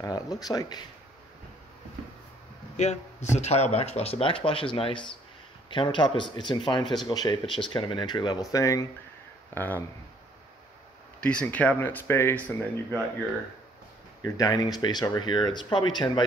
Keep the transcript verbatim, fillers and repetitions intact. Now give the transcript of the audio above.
Uh, it looks like, yeah, it's a tile backsplash. The backsplash is nice. Countertop is, it's in fine physical shape. It's just kind of an entry-level thing. Um, decent cabinet space, and then you've got your, your dining space over here. It's probably ten by